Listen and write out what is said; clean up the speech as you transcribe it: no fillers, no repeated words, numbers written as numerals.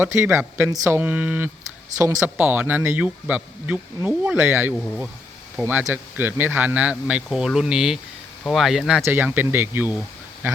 รถที่แบบเป็นทรงสปอร์ตนะในยุคแบบยุคนู้นเลยอ่ะโอ้โหผมอาจจะเกิดไม่ทันนะไมโครรุ่นนี้ เพราะว่าน่าจะยังเป็นเด็กอยู่นะ